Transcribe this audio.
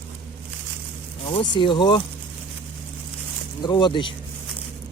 А ось і його родич.